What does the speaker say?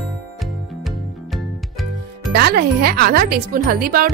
डाल रहे हैं आधा टीस्पून हल्दी पाउडर।